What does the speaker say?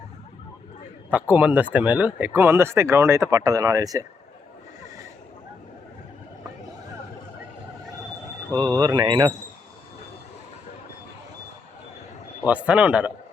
తక్కువ మంది వస్తే మేలు, ఎక్కువ మంది వస్తే గ్రౌండ్ అయితే పట్టదు నాకు తెలిసి. ఓ ఊరు నైనా వస్తూనే ఉండారు.